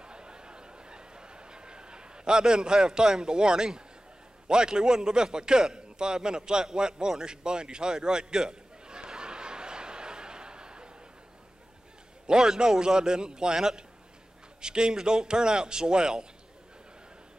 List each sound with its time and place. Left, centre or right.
0.0 s a sound: right
4.5 s a man's voice: right
12.3 s a man's voice: centre